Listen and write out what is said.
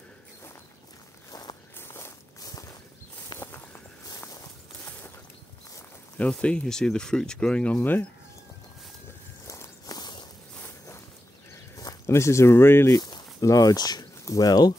Healthy, you see the fruits growing on there. And this is a really large well.